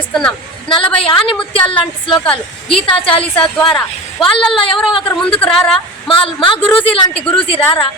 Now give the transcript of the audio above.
ఇస్తున్నాం. 40 ఆని ముత్యాలు లాంటి శ్లోకాలు గీతా చాలీసా ద్వారా. వాళ్ళల్లో ఎవరో ఒకరు ముందుకు రారా? మా గురూజీ లాంటి గురూజీ రారా?